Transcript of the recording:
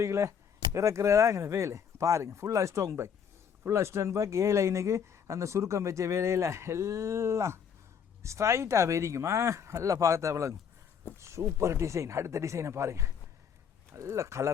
இறக்குறதா எங்கள் வேலை. பாருங்கள், ஃபுல்லாக ஸ்டோன் பேக், ஃபுல்லாக ஸ்டோன் பேக். ஏ லைனுக்கு அந்த சுருக்கம் வச்ச வேலையில் எல்லாம் ஸ்ட்ரைட்டாக வெறிக்குமா. நல்லா பார்த்தா விளங்கும். Super design. அடுத்த டிசைனை பாருங்கள், நல்ல கலர்.